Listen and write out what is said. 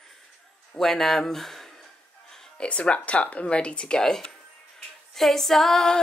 When it's wrapped up and ready to go. Say so.